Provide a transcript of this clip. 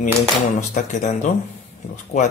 Miren cómo nos está quedando los cuatro.